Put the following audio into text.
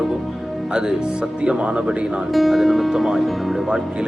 அது சத்தியமானபடியினால் அது நிமித்தமாய் நம்முடைய வாழ்க்கையில.